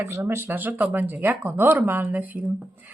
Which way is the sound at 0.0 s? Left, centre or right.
Right.